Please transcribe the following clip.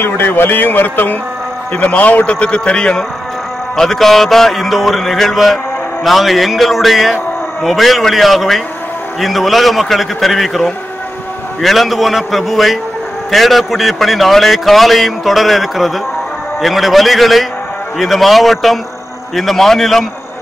வலியும் வருத்தமும் இந்த மாவட்டத்துக்கு தெரியணும். அதுக்காக தான் இந்த ஒரு நிகழ்வை நாங்கள் எங்களுடைய மொபைல் வழியாகவே இந்த உலக மக்களுக்கு தெரிவிக்கிறோம். இழந்து போன பிரபுவை தேடக்கூடிய பணி நாளை காலையும் தொடர இருக்கிறது. எங்களுடைய வலிகளை இந்த மாவட்டம், இந்த மாநிலம்